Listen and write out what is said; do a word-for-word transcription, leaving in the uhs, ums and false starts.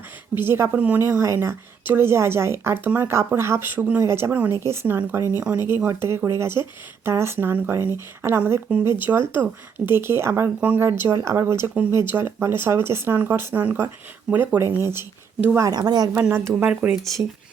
ভিজে কাপড় মনে হয় না, চলে যাওয়া যায়। আর তোমার কাপড় হাফ শুকনো হয়ে গেছে। আবার অনেকেই স্নান করেনি, অনেকেই ঘর থেকে করে গেছে, তারা স্নান করেনি। আর আমাদের কুম্ভের জল তো দেখে, আবার গঙ্গার জল, আবার বলছে কুম্ভের জল, বলে সবাই বলছে স্নান কর স্নান কর বলে করে নিয়েছি দুবার, আবার একবার না দুবার করেছি।